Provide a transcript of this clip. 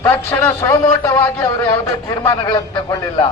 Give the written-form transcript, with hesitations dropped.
ತಕ್ಷಣ ಸೋಮೋಟವಾಗಿ ಅವರು ಯಾವುದೇ ತೀರ್ಮಾನಗಳನ್ನು ತಗೊಳ್ಳಿಲ್ಲ.